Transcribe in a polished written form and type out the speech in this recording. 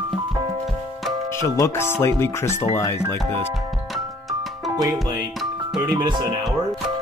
It should look slightly crystallized like this. Wait like 30 minutes to an hour.